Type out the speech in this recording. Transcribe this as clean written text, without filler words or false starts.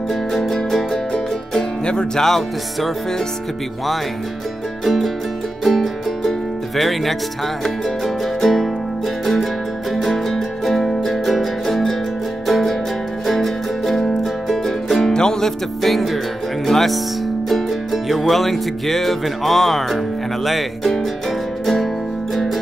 Never doubt the surface could be wine the very next time. Don't lift a finger unless you're willing to give an arm and a leg.